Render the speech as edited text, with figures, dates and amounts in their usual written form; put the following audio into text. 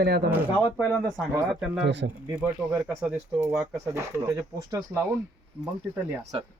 गावात पहिल्यांदा सांगा त्यांना, बिबट वगैरे कसा दिसतो, वाघ कसा दिसतो, त्याचे पोस्टर्स लावून मग तिथं लिहा. सर.